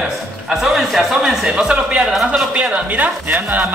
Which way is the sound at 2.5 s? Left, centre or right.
Centre.